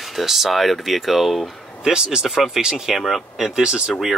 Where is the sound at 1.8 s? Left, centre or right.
Centre.